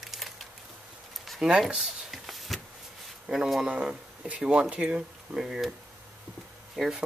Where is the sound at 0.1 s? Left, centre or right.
Centre.